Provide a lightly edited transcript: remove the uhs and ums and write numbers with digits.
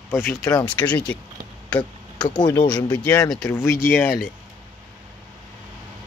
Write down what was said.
По фильтрам скажите, какой должен быть диаметр в идеале?